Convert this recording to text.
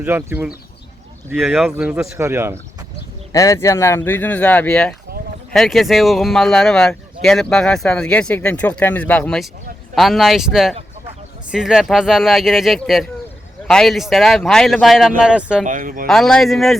Cantimur diye yazdığınızda çıkar yani. Evet canlarım, duydunuz abiye. Herkese uygun malları var. Gelip bakarsanız gerçekten çok temiz bakmış. Anlayışlı. Sizle pazarlığa girecektir. Hayırlı işler abim. Hayırlı bayramlar olsun. Hayırlı bayramlar. Allah izin verirse.